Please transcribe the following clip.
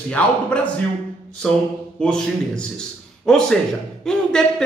Do Brasil são os chineses. Ou seja, independente.